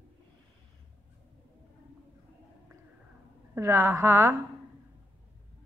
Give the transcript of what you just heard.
रहा।